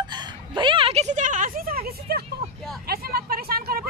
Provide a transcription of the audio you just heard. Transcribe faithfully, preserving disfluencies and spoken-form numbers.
भैया आगे से जाओ, आशीष आगे से जाओ, ऐसे मत परेशान करो।